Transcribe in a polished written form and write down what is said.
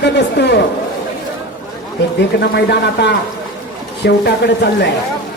असतो. हे देखणं मैदान आता शेवटाकडे चाललंय.